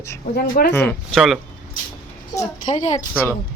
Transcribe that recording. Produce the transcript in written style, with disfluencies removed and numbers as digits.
ওজন করেছে? চলো। কোথায় যাচ্ছ? চলো।